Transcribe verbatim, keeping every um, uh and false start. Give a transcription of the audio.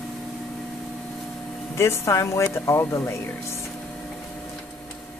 This time with all the layers.